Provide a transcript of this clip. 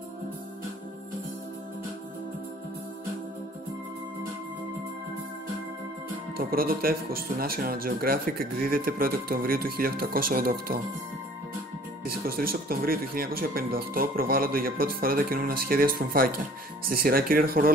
Το πρώτο τεύχος του National Geographic εκδίδεται 1η Οκτωβρίου του 1888. Στις 23 Οκτωβρίου του 1958 προβάλλονται για πρώτη φορά τα κινούμενα σχέδια Στρουμφάκια. Στη σειρά κυρίαρχο ρόλο.